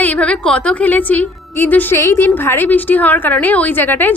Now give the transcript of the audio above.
এইভাবে কত খেলেছি, কিন্তু সেই দিন ভারী বৃষ্টি হওয়ার কারণে ওই জায়গাটায়।